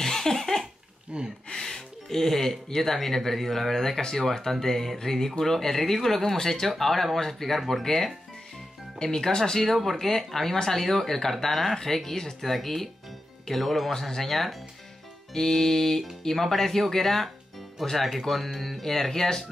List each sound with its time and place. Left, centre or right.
0.0 s a sound: centre
1.1 s speech: right
1.5 s speech: centre
15.3 s speech: centre